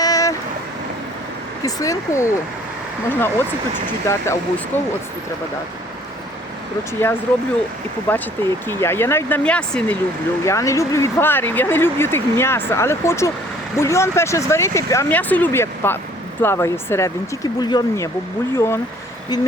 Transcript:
Кислинку можна оцету чуть-чуть дати, а обов'язково оцету треба дати. Коротше, я зроблю і побачите, який я. Я навіть на м'ясі не люблю. Я не люблю відварів, я не люблю тих м'яса, але хочу бульйон перше зварити, а м'ясо люблю, як плаває всередині. Тільки бульйон ні, бо бульйон він.